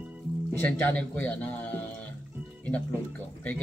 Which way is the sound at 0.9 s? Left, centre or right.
Centre.